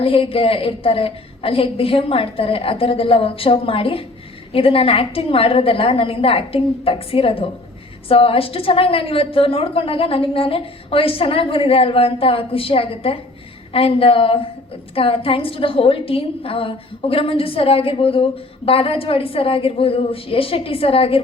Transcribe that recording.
ಅಲ್ಲಿ ಹೇಗೆ ಇರ್ತಾರೆ, ಅಲ್ಲಿ ಹೇಗೆ ಬಿಹೇವ್ ಮಾಡ್ತಾರೆ, ಆ ಥರದ್ದೆಲ್ಲ ವರ್ಕ್ಶಾಪ್ ಮಾಡಿ. ಇದು ನಾನು ಆ್ಯಕ್ಟಿಂಗ್ ಮಾಡಿರೋದಲ್ಲ, ನನ್ನಿಂದ ಆ್ಯಕ್ಟಿಂಗ್ ತೆಗ್ಸಿರೋದು. ಸೊ ಅಷ್ಟು ಚೆನ್ನಾಗಿ ನಾನು ಇವತ್ತು ನೋಡ್ಕೊಂಡಾಗ ನನಗೆ ನಾನೇ, ಓ, ಎಷ್ಟು ಚೆನ್ನಾಗಿ ಬಂದಿದೆ ಅಲ್ವಾ ಅಂತ ಖುಷಿ ಆಗುತ್ತೆ. And thanks to the whole team. Ugramanju sir ಆಗಿರ್ಬೋದು, ಬಾಲರಾಜ್ ವಾಡಿ ಸರ್ ಆಗಿರ್ಬೋದು, ಯಶ್ ಶೆಟ್ಟಿ ಸರ್ ಆಗಿರ್ಬೋದು.